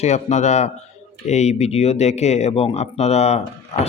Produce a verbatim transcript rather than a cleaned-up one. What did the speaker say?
আপনারা এই ভিডিও দেখে এবং আপনারা।